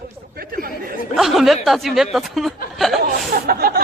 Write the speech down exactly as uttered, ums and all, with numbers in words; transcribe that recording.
아, 맵다, 지금 맵다, 정말.